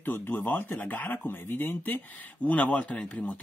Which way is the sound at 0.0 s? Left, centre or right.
Left.